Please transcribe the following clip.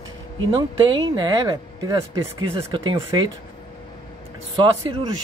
E não tem, né, pelas pesquisas que eu tenho feito, só cirurgia.